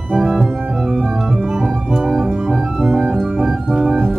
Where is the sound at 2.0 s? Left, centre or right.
Centre.